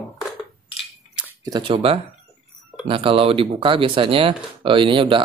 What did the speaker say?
Kita coba. Nah, kalau dibuka biasanya ininya udah